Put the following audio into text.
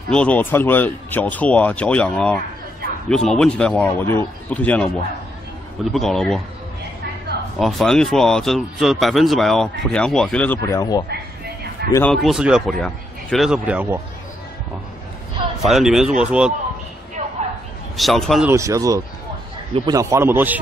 如果说我穿出来脚臭啊、脚痒啊，有什么问题的话，我就不推荐了不，我就不搞了不。啊，反正跟你说了啊，这100%啊，莆田货，绝对是莆田货，因为他们公司就在莆田，绝对是莆田货啊。反正你们如果说想穿这种鞋子，又不想花那么多钱。